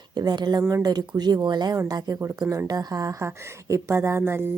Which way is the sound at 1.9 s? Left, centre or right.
Right.